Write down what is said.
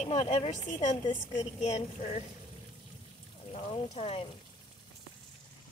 Not ever see them this good again for a long time.